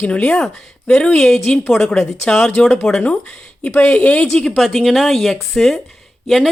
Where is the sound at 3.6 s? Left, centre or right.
Left.